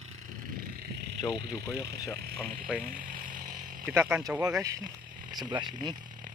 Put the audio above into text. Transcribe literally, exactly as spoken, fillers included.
Jauh juga ya guys ya Kang Topeng. Kita akan coba guys nih ke sebelah sini.